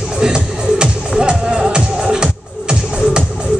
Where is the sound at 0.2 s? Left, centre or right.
Right.